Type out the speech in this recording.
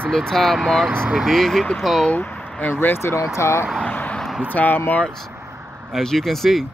The little tire marks, it did hit the pole and rested on top. The tire marks, as you can see.